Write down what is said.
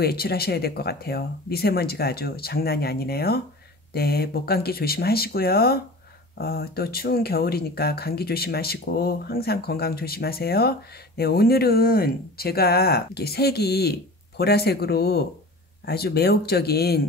외출하셔야 될 것 같아요. 미세먼지가 아주 장난이 아니네요. 네, 목감기 조심하시고요. 또 추운 겨울이니까 감기 조심하시고 항상 건강 조심하세요. 네, 오늘은 제가 이게 색이 보라색으로 아주 매혹적인